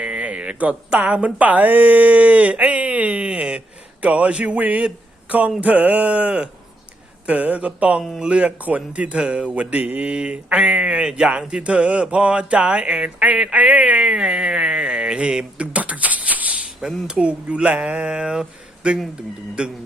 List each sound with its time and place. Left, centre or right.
0.0 s speech: right
4.0 s speech: right
10.2 s speech: right
15.6 s a sound: right
16.6 s speech: right